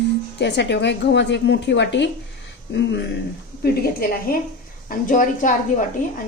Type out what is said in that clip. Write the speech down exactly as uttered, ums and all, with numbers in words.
त्यासाठी बघा, एक गव्हाची एक मोठी वाटी पीठ घेतलेलं आहे आणि ज्वारीची अर्धी वाटी आणि.